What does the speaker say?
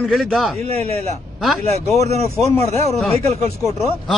ಹೇಳಿದ್ದ? ಇಲ್ಲ ಇಲ್ಲ ಇಲ್ಲ ಇಲ್ಲ. ಗೋವರ್ಧನ್ ಫೋನ್ ಮಾಡಿದೆ, ಅವರು ವೆಹಿಕಲ್ ಕಳ್ಸಿಕೊಟ್ರು.